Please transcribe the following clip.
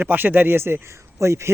পাশে দাঁড়িয়েছে ওই।